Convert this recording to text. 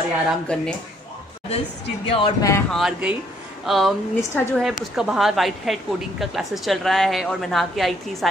आराम करने। आदर्श जीत गया और मैं हार गई। निष्ठा जो है उसका बाहर white hat coding का क्लासेस चल रहा है और मैं नहा के आई थी।